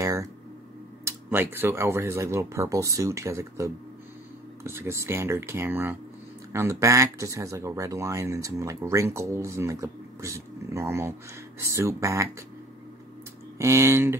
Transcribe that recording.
Like, so over his, like, little purple suit, he has, like, the, just like a standard camera. And on the back, just has, like, a red line and then some, like, wrinkles and, like, the just normal suit back. And